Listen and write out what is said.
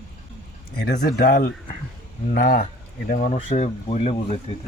এটা যে ডাল না, এটা মানুষে বললে বুঝাইতে।